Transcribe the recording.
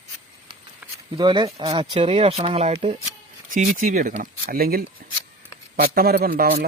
ഇതുപോലെ ചെറിയ കഷണങ്ങളായിട്ട് ചീവി ചീവി എടുക്കണം, അല്ലെങ്കിൽ പട്ടമരപ്പ് ഉണ്ടാവാനുള്ള